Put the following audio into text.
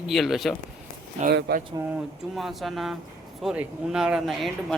ગયેલો છે. હવે પાછું ચોમાસાના, સોરી, ઉનાળાના એન્ડમાં.